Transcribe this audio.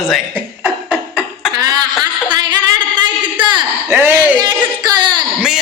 आहे. हा, हसताय का रडताय तिथं? ए! त्यावेळेसच कळल. मी.